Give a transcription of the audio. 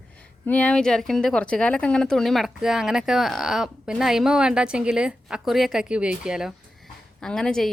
ഇനി ഞാൻ വിചാരിക്കുന്നത് കുറച്ച് കാലമൊക്കെ അങ്ങനെ തുണി മടക്കുക അങ്ങനെയൊക്കെ, പിന്നെ അയിമ വേണ്ടാച്ചെങ്കിൽ അക്കുറിയൊക്കെ ആക്കി ഉപയോഗിക്കാമല്ലോ, അങ്ങനെ.